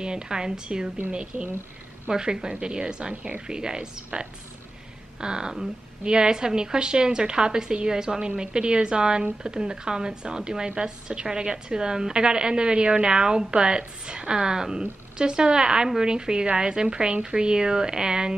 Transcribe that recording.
In time to be making more frequent videos on here for you guys. But if you guys have any questions or topics that you guys want me to make videos on, put them in the comments and I'll do my best to try to get to them. I gotta end the video now, but just know that I'm rooting for you guys. I'm praying for you, and